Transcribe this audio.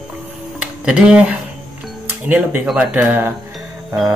Jadi ini lebih kepada